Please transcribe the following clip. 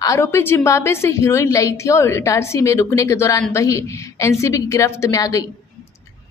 आरोपी जिम्बाब्वे से हीरोइन लाई थी और इटारसी में रुकने के दौरान वही एनसीबी की गिरफ्त में आ गई।